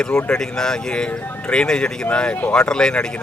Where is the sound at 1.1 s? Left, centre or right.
Left.